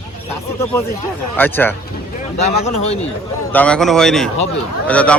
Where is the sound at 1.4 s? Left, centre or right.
Centre.